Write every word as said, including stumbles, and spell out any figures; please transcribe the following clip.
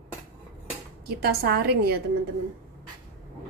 Kita saring ya teman-teman.